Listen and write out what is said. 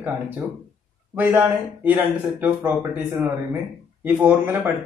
കാണിച്ചു. അപ്പോൾ ഇതാണ് ഈ രണ്ട് set of properties എന്ന് പറയുന്നത്. ഈ ഫോർമുല പഠിച്ച.